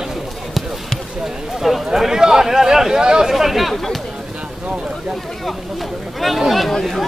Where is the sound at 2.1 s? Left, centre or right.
Right.